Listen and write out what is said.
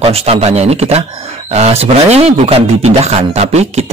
Konstantanya ini kita sebenarnya ini bukan dipindahkan, tapi kita